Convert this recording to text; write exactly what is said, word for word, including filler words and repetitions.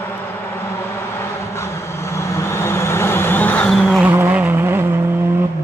(no speech)